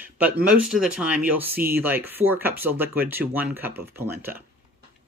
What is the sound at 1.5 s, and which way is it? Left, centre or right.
Speech, right.